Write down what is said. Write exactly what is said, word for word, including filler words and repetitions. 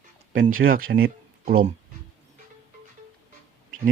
เป็นเชือกชนิดกลม